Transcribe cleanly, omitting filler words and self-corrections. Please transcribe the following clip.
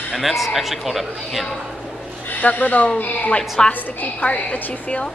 And that's actually called a pin. That little, like, plasticky part that you feel?